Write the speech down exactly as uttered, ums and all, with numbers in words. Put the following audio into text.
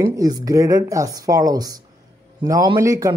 Is graded as follows. Normally